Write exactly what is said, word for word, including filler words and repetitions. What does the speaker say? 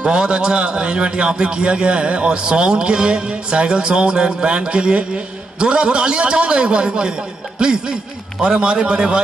बहुत अच्छा अरेंजमेंट यहाँ पे किया गया है और साउंड के लिए, सैगल sound and band के लिए जोरदार तालियां चाहूंगा एक बार इनके लिए प्लीज। और हमारे बड़े भाई।